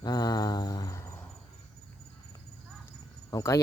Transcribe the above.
ผมก็